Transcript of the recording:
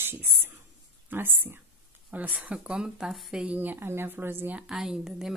X. Assim, ó. Olha só como tá feinha a minha florzinha ainda.